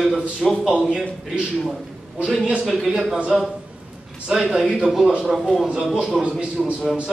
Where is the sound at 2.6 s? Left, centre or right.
Centre.